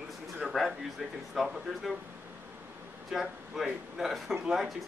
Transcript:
Listen to the rap music and stuff, but there's no no black chicks.